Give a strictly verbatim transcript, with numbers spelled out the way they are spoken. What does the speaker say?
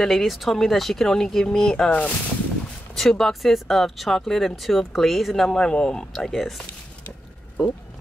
The ladies told me that she can only give me um, two boxes of chocolate and two of glaze, and I'm like, well, I guess. Ooh.